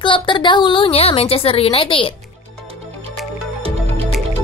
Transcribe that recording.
Klub terdahulunya, Manchester United.